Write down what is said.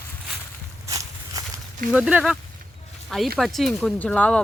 ఇంకొద్దులేరా, అవి పచ్చి ఇంకొంచెం లావా.